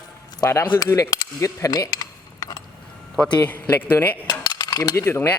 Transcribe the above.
ฝาดำคือเหล็กยึดแผ่นนี้ โทษทีเหล็กตัวนี้ ที่มันยึดอยู่ตรงนี้